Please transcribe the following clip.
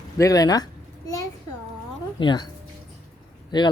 เลขอะไรนะ เลข2 เนี่ย เลข